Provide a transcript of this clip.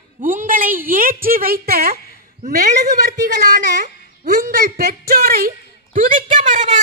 உங்களை ஏற்றி வைத்த மெழுகுவர்த்திகளான உங்கள் பெற்றோரை துதிக்க மறவாதீர்கள்.